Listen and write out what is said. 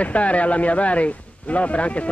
Prestare alla mia Bari l'opera anche.